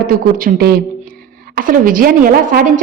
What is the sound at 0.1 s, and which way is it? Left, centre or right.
A woman's voice, right.